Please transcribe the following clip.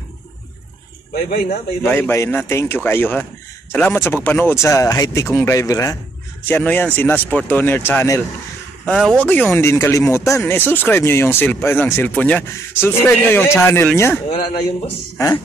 Bye-bye na, bye-bye. Bye-bye na. Thank you kayo ha. Salamat sa pagpanood sa high-tech kong driver ha. Si ano yan, si Nasport Toner Channel. Huwag niyo din kalimutan. Eh, subscribe niyo yung cellphone niya. Subscribe niyo yung channel niya. Wala na yun, boss. Ha?